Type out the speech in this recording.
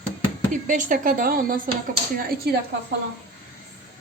Bir 5 dakika daha, ondan sonra kapatayım. Yani 2 dakika falan.